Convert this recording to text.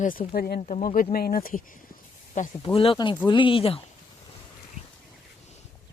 સુપરિયાને તો મગજમાં નથી, પાછી ભૂલકણી ભૂલી જાઉં.